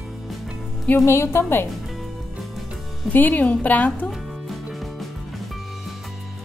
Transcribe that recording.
E o meio também. Vire um prato.